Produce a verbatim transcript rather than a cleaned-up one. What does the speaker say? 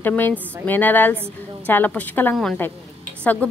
Vitamins, minerals చాలా పుష్కలంగా ఉంటాయి. సగ్గు.